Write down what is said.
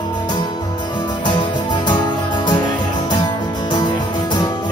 (no speech)